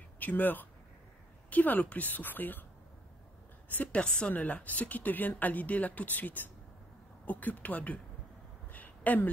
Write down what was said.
Tu meurs. Qui va le plus souffrir? Ces personnes-là, ceux qui te viennent à l'idée là tout de suite, occupe-toi d'eux. Aime.